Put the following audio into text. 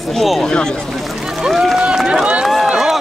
Слово.